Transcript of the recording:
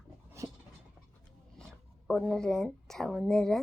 오늘은.